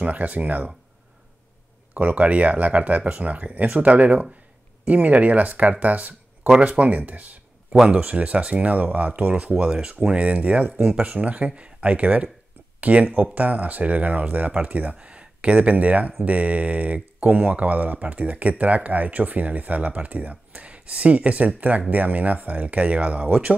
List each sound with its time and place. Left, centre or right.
0.0 s speech: right
2.0 s speech: right